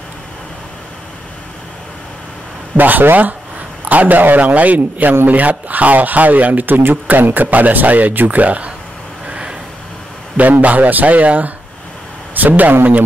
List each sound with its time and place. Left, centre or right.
2.7 s speech: right
9.3 s a sound: centre
10.3 s speech: right